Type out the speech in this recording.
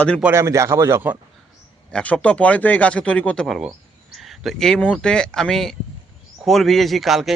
কদিন পরে আমি দেখাবো, যখন এক সপ্তাহ পরে তো এই গাছকে তৈরি করতে পারবো। তো এই মুহূর্তে আমি খোল ভিজেছি কালকে।